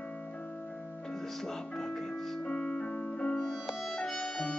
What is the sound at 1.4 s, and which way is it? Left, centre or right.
Music, centre.